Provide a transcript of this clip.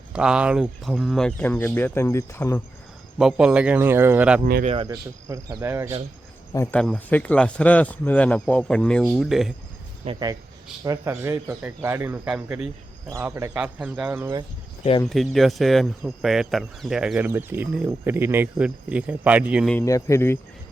કાળું ભમ્મર, કેમ કે 2-3 દીથાનું બપોર લગણી હવે વરાપ નહીં રહેવા દેતું, વરસાદ આવ્યા કરે. અત્યારમાં શેકલા સરસ મજાના પોપટ ને એવું ઉડે ને કાંઈક વરસાદ રહે તો કંઈક વાડીનું કામ કરી. આપણે કારખાને જવાનું હોય એમ થઈ ગયો છે. અને ઉપર અત્યારમાં અગરબત્તી ને એવું કરી નાખ્યું, એ કંઈ પાડ્યું નહીં ને ફેરવી.